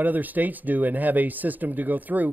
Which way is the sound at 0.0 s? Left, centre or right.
Right.